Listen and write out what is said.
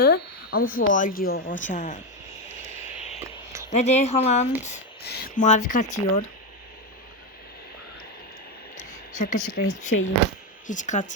Ama faul diyor hakem. Ve de Haaland mavi kart yiyor. Şaka şaka, hiçbir şey, hiç kart.